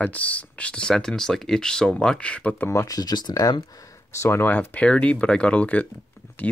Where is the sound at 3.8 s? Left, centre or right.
Left.